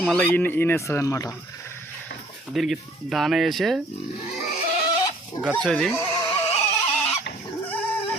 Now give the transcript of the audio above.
మళ్ళీ ఈనేస్తుంది అనమాట. దీనికి దాన వేసే గచ్చు ఇది.